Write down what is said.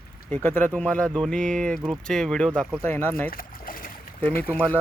एकत्र तुम्हाला दोन्ही ग्रुपचे व्हिडिओ दाखवता येणार नाहीत, ते मी तुम्हाला.